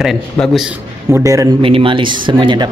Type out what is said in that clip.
Keren, bagus, modern, minimalis, semuanya dapat.